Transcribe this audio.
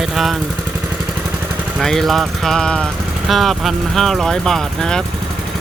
ทาง ในราคา 5,500 บาทนะครับ